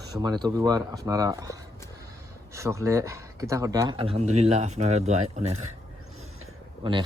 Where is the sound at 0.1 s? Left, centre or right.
Centre.